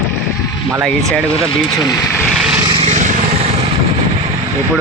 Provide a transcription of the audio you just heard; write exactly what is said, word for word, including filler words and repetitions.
మళ్ళీ ఈ సైడ్ కూడా బీచ్ ఉంది. ఇప్పుడు.